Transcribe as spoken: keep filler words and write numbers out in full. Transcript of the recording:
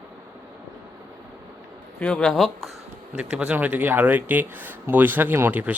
প্রিয় গ্রাহক, দেখতে পাচ্ছেন হরিতকি আরও একটি বৈশাখী মোটিফের।